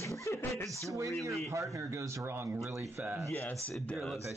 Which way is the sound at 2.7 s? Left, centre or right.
Right.